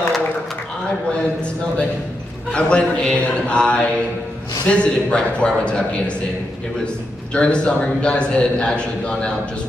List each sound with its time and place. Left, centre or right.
1.1 s a man's voice: centre
7.3 s a man's voice: centre